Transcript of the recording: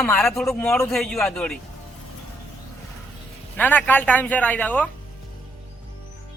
મારે થોડુંક મોડું થઈ ગયું આ દોડી. ના ના, કાલ ટાઈમસર આવી જાવ હો.